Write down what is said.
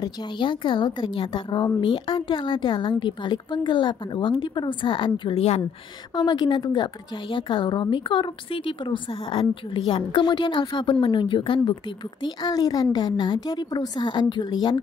Percaya kalau ternyata Romi adalah dalang di balik penggelapan uang di perusahaan Julian. Mama Gina tuh nggak percaya kalau Romi korupsi di perusahaan Julian. Kemudian Alfa pun menunjukkan bukti-bukti aliran dana dari perusahaan Julian.